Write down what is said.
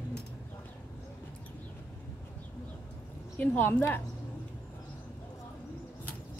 กินหอมด้วย